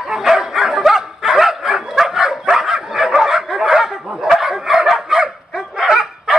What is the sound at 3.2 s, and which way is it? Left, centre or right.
Snicker, centre.